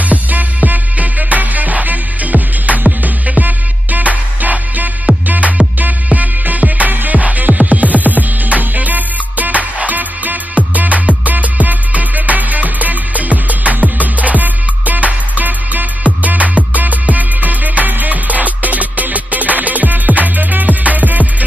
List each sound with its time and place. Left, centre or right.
0.1 s music: right
5.1 s music: right